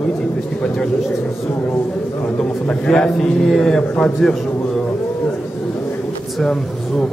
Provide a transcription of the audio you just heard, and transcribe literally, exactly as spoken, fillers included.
То есть не поддерживаешь цензуру Дома фотографии? Я не поддерживаю цензуру.